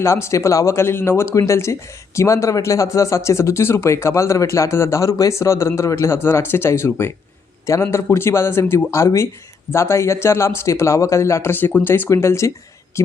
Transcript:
लांब स्टेपल आवक आलेली 90 क्विंटलची. किमान दर भेटले 7737 रुपये, कमाल दर भेटले 8010 रुपये, सर्वात दर भेटले 7840 रुपये. त्यानंतर पुढची बाजार समिती आर्वी, जात आहे HR लांब स्टेपल, आवक आलेली 1839 क्विंटलची.